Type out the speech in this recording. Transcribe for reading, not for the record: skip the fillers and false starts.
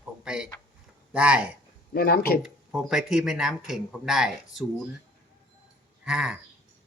ผมไปได้ แม่น้ำเข็ง ผมไปที่แม่น้ำเข่งผมได้05